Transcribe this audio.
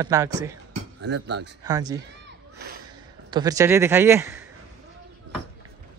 अनंतनाग से। अनंतनाग से। हाँ जी, तो फिर चलिए दिखाइए।